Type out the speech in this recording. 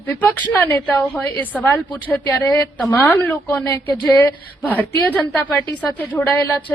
વિપક્ષના નેતાઓ હોય એ સવાલ પૂછે ત્યારે તમામ લોકોને કે જે ભારતીય જનતા પાર્ટી સાથે જોડાયેલા છે.